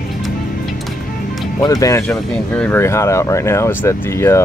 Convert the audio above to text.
One advantage of it being very, very hot out right now is that the